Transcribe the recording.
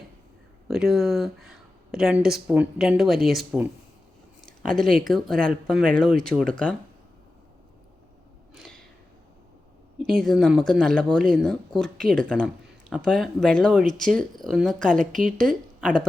ഒരു 2 സ്പൂൺ, 2 വലിയ സ്പൂൺ. അതിലേക്ക് ഒരല്പം വെള്ളം ഒഴിച്ചു കൊടുക്കാം. ഇനി ഇത് നമുക്ക് നല്ലപോലെ ഒന്ന് കുറുക്കിയെടുക്കണം. അപ്പോൾ വെള്ളം ഒഴിച്ച് ഒന്ന് കലക്കിയിട്ട് അടപ്പ്.